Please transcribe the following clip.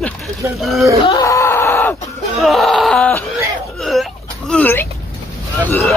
I can't do this.